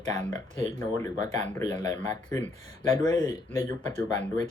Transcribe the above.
การแบบ take note หรือว่าการเรียนอะไรมากขึ้น และด้วยในยุคปัจจุบันด้วย